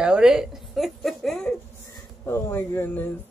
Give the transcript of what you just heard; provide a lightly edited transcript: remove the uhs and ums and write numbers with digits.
Doubt it? Oh my goodness.